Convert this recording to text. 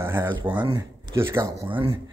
Has one, just got one.